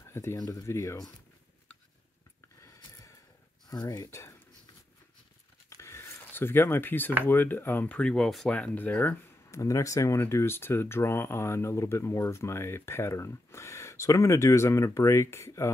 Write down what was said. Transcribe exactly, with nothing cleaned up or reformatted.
at the end of the video. All right. So I've got my piece of wood um, pretty well flattened there. And the next thing I want to do is to draw on a little bit more of my pattern. So what I'm going to do is I'm going to break